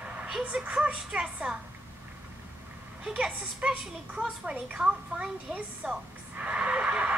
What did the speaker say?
He's a cross-dresser. He gets especially cross when he can't find his socks.